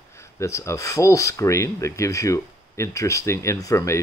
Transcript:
That's a full screen that gives you interesting information.